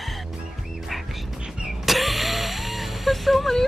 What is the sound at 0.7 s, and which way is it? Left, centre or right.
Music, centre.